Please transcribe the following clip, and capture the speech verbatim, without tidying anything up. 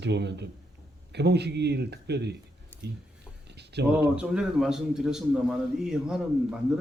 보면 좀 개봉 시기를 특별히 이 시점으로 어, 좀 전에도 말씀드렸습니다만 이 영화는 만드는.